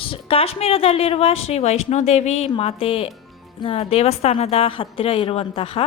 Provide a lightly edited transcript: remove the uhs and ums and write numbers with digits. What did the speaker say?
ಕಾಶ್ಮೀರದಲ್ಲಿರುವ ಶ್ರೀ ವೈಷ್ಣೋದೇವಿ ಮಾತೆ ದೇವಸ್ಥಾನದ ಹತ್ತಿರ ಇರುವಂತಹ.